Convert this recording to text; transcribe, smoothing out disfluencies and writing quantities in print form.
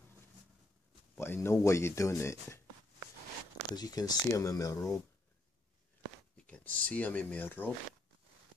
But I know why you're doing it. Because you can see I'm in my robe. You can see I'm in my robe.